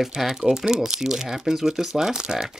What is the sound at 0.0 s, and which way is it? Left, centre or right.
Speech, centre.